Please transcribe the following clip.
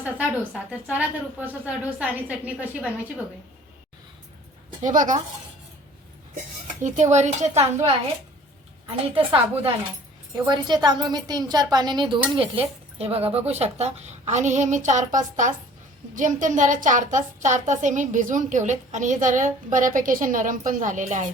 उपवासाचा डोसा. तर चला तर उपवासाचा डोसा आणि चटणी कशी बनवायची बघूया. हे बघा, इथे वरीचे तांदूळ आहेत आणि इथे साबुदाणा आहे. हे वरीचे तांदूळ मी 3-4 पाण्याने धुवून घेतलेत. हे बघा, बघू शकता. आणि हे मी 4-5 तास, जेमतेम जरा 4 तास, 4 तास हे मी भिजवून ठेवलेत आणि हे जरा बऱ्यापैकी असे नरम पण झालेले आहेत.